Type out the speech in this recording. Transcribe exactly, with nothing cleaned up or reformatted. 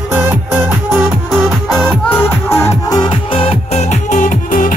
(no speech)